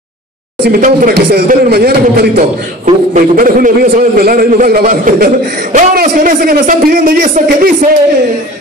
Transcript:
Los invitamos para que se desvelen mañana, compadrito. Mi compadre Julio Ríos se va a desvelar, ahí nos va a grabar. Vámonos con ese que nos están pidiendo y esta que dice.